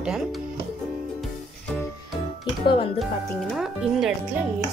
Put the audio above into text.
இப்போ வந்து பார்த்திங்கன்னா இந்த இடத்துல.